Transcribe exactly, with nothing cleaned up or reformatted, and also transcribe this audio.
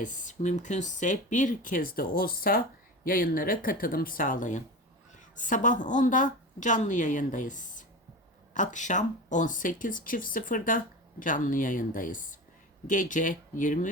Mümkünse bir kez de olsa yayınlara katılım sağlayın. Sabah onda canlı yayındayız. Akşam on sekiz sıfır sıfırda canlı yayındayız. Gece yirmi.